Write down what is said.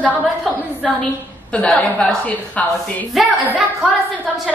תודה רבה לפרמזני. תודה ליובל שאירחה אותי. זהו, אז זה הכל הסרטון של.